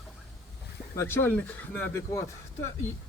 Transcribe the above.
Начальник неадекват, та і.